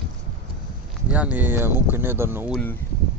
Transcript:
يعني ممكن نقدر نقول.